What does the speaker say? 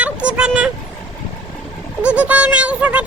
बारकी, पण दीदी काय माझ्यासोबत.